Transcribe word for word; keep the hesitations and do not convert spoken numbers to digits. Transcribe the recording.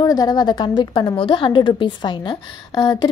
இன்னொரு தடவை அதை கன்விக்ட் பண்ணும்போது hundred rupees fine.